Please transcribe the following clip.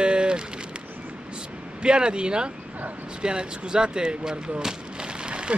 Spianadina. Scusate, guardo.